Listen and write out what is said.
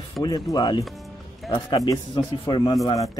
Folha do alho. As cabeças vão se formando lá na terra.